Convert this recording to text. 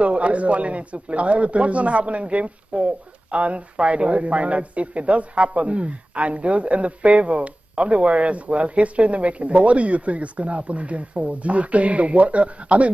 Is falling into place. What's going to happen in Game 4 on Friday? We'll find out if it does happen and goes in the favor of the Warriors. Well, history in the making. But what do you think is going to happen in Game 4? Do you think the I mean,